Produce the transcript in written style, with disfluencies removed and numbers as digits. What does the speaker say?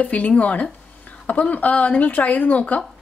ഫീലിംഗുമാണ്. അപ്പം നിങ്ങൾ ട്രൈ ചെയ്ത് നോക്കാം.